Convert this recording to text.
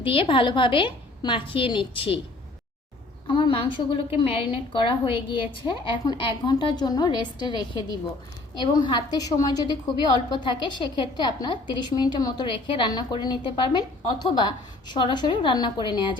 দিয়ে ভালোভাবে মাখিয়ে নিচ্ছি। আমার মাংসগুলোকে ম্যারিনেট করা হয়ে গিয়েছে। এখন 1 ঘন্টার জন্য রেস্টে রেখে দিব এবং হাতে সময় যদি খুবই অল্প থাকে সেক্ষেত্রে আপনার 30 মিনিটের মতো রেখে রান্না করে নিতে পারবেন, অথবা সরাসরি রান্না করে নেওয়া।